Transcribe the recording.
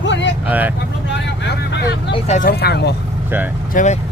พูดนี้ อะไร ไอ้ใส่สองทางบ่ ใช่ ใช่ไหม